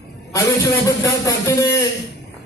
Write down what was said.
आयुष्य आपण त्या ताकदीने.